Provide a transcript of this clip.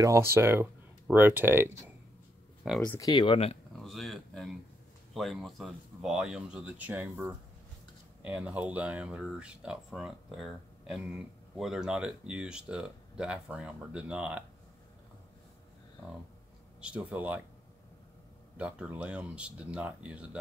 Also rotate. That was the key, wasn't it? That was it. And playing with the volumes of the chamber and the hole diameters out front there, and whether or not it used a diaphragm or did not. Still feel like Dr. Lemz did not use a